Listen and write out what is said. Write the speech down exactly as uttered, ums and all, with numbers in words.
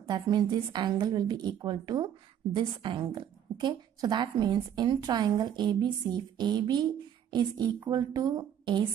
That means this angle will be equal to this angle. Okay, so that means in triangle A B C, if A B is equal to A